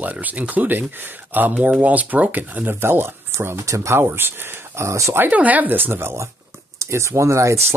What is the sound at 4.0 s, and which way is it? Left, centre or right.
Speech, right.